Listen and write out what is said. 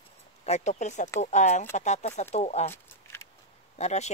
Kartopel sa tuang, patatas sa tua. Nara siya.